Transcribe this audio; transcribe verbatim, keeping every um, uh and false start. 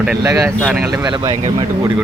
എല്ലാ സാധനങ്ങളുടെയും വില ഭയങ്കരമായിട്ട് കൂടി.